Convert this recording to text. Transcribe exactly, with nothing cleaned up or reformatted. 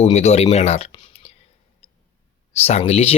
उमेदवारी मिळणार. सांगलीचे.